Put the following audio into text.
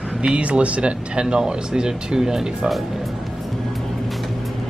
These listed at $10. These are $2.95 here.